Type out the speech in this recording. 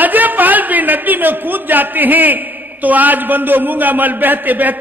अजय पाल भी नदी में कूद जाते हैं। तो आज बंधु मूंगामल बहते बहते।